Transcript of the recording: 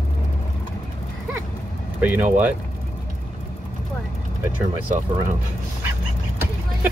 But you know what? What? I turned myself around.